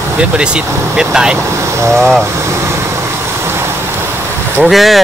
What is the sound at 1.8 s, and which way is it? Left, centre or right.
Speech, right.